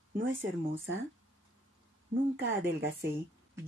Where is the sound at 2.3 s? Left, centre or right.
Right.